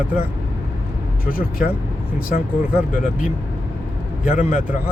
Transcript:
Metre çocukken insan korkar böyle bir yarım metre.